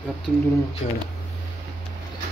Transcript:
Yaptığım durum yok yani.